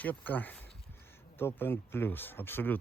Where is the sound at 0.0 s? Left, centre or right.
Centre.